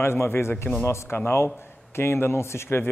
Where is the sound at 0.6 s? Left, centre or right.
Left.